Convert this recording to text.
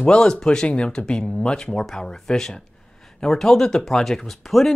As well as pushing them to be much more power efficient. Now we're told that the project was put